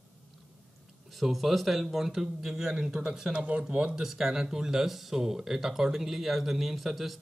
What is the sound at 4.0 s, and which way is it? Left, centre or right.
Speech, centre.